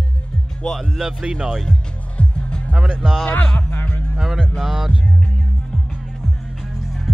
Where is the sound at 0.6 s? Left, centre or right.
Centre.